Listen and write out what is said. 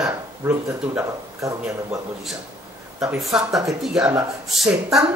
Belum tentu dapat karunia membuat mujizat. Tapi fakta ketiga adalah setan.